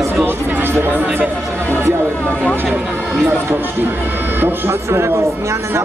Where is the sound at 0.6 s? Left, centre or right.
Right.